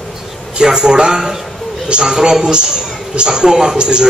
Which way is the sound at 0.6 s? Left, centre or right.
Right.